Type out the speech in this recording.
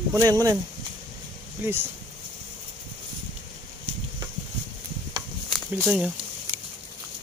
Muna yan, muna yan. Please. Bilisan nyo.